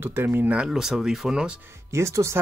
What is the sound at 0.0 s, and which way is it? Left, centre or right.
Speech, right.